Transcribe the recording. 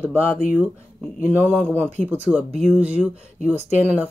To bother you. You no longer want people to abuse you. You are standing up.